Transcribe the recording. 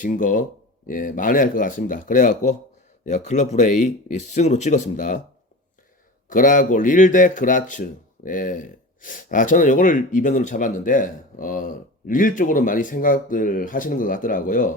진 거, 예, 만회할 것 같습니다. 그래갖고, 예, 클럽 브레이 승으로 찍었습니다. 그러고 릴 대 그라츠. 예. 아, 저는 요거를 이변으로 잡았는데, 릴 쪽으로 많이 생각들 하시는 것 같더라고요.